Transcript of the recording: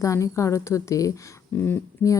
दाणे काढत होते. मी.